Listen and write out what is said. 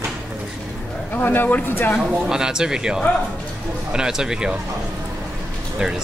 Oh no, what have you done? Oh no, it's over here. Oh no, it's over here. There it is.